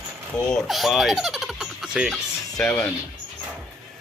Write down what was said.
4, 5, 6, 7.